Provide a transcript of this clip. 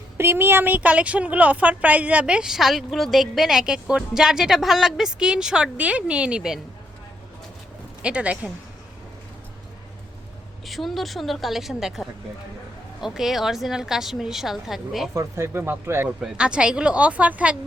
Premium এই কালেকশনগুলো offer price যাবে। শালগুলো দেখবেন এক এক করে, যার যেটা ভাল লাগবে স্ক্রিনশট দিয়ে নিয়ে নেবেন। এটা দেখেন, সুন্দর সুন্দর কালেকশন দেখা। থাকবে একেবারে। ওকে, অরিজিনাল কাশ্মীরি শাল থাকবে। অফার থাকবে মাত্র এক প্রাইস। আচ্ছা, এগুলো অফার থাকবে।